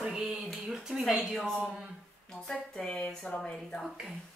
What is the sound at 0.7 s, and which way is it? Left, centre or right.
Speech, centre.